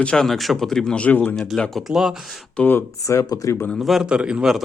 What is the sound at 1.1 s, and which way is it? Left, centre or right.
Speech, left.